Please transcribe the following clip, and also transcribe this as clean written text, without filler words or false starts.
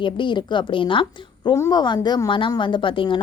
எப்படி இருக்குது அப்படின்னா ரொம்ப வந்து மனம் வந்து பார்த்திங்கன்னா.